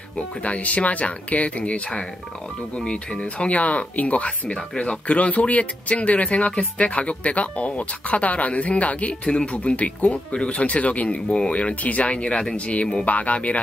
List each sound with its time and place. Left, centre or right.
0.4 s speech: left
1.6 s speech: left
3.5 s speech: left
9.3 s speech: centre
9.6 s speech: left